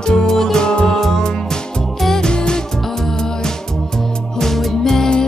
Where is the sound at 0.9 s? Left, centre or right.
Centre.